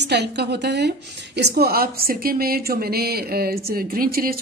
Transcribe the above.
Type का होता है। इसको आप सिरके में जो मैंने ग्रीन चिली।